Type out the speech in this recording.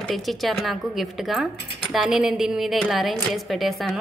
తెచ్చిచ్చారు నాకు గిఫ్ట్గా. దాన్ని నేను దీని మీద ఇలా అరేంజ్ చేసి పెట్టేశాను.